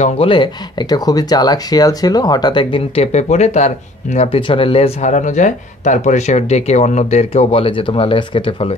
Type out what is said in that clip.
জঙ্গলে একটা খুবই চালাক শিয়াল ছিল, হঠাৎ একদিন টেপে পড়ে তার পিছনে লেজ হারানো যায়। তারপরে সে ডেকে অন্যদেরকেও বলে যে তোমরা লেজ কেটে ফেলো।